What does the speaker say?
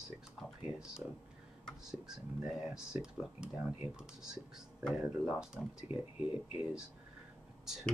6 up here, so 6 in there, 6 blocking down here puts a 6 there. The last number to get here is 2.